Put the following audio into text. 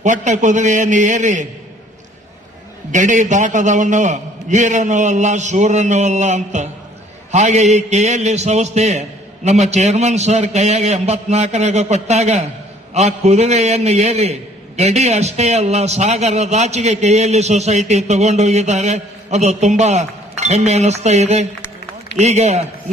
ಕೊಟ್ಟ ಕುದುರೆಯನ್ನು ಏರಿ ಗಡಿ ದಾಟದವನು ವೀರನೂ ಅಲ್ಲ, ಶೂರನೂ ಅಲ್ಲ ಅಂತ. ಹಾಗೆ ಈ ಕೆಎಲ್ಇ ಸಂಸ್ಥೆ ನಮ್ಮ ಚೇರ್ಮನ್ ಸರ್ ಕೈಯಾಗ 84ರಾಗ ಕೊಟ್ಟಾಗ ಆ ಕುದುರೆಯನ್ನು ಏರಿ ಗಡಿ ಅಷ್ಟೇ ಅಲ್ಲ, ಸಾಗರದಾಚೆಗೆ ಕೆಎಲ್ಇ ಸೊಸೈಟಿ ತಗೊಂಡೋಗಿದ್ದಾರೆ. ಅದು ತುಂಬಾ ಹೆಮ್ಮೆ ಅನಿಸ್ತಾ ಇದೆ. ಈಗ.